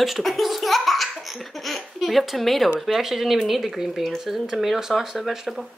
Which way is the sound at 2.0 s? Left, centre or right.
Centre.